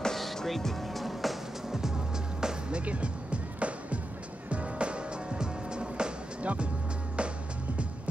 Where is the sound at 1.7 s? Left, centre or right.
Centre.